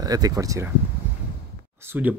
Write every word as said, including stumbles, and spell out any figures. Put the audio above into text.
этой квартиры. Судя